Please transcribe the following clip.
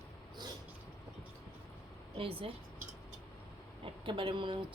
এই যে একেবারে মনে হচ্ছে।